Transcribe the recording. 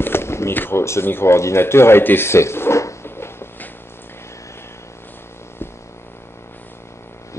Ce micro-ordinateur a été fait.